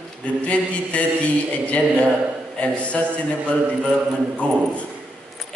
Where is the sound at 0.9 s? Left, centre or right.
Left.